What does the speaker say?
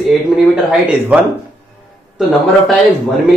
8 millimeter height is 1, तो number of tile is 1।